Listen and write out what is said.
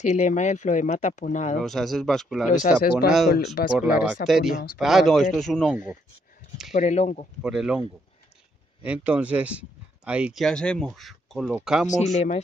Xilema y el floema taponado. Los haces vasculares taponados por la bacteria. Ah, no, esto es un hongo. Por el hongo. Por el hongo. Entonces, ¿ahí qué hacemos? Colocamos. Xilema y